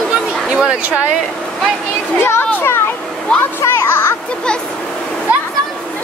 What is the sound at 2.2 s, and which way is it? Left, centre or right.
Children playing, left.